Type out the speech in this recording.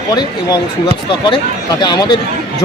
করে এবং সুব্যবস্থা করে, তাতে আমাদের।